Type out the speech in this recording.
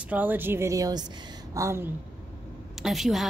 Astrology videos. If you have